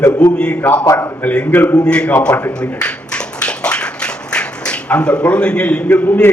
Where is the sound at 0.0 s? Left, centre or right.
Left.